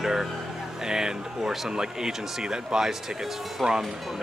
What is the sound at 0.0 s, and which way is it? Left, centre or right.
Speech, centre.